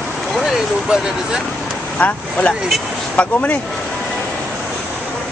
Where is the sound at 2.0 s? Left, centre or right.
Left.